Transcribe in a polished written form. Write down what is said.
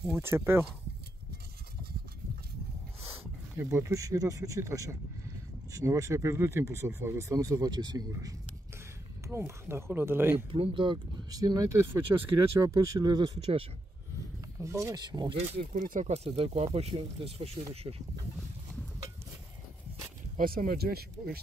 UCP-ul. E bătut și răsucit așa. Cineva și-a pierdut timpul să-l facă, asta nu se face singur așa. Plumb de acolo, de la ei. E plumb, dar știi, înainte făcea, scria ceva pe el și le răsucea așa. Îl băga și mă. Vezi, îl curăți acasă, dai cu apă și îl desfaci ușor. Hai să mergem și.